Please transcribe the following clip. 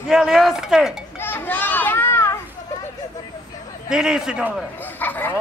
Jel jeste? Da! Ti nisi dobra.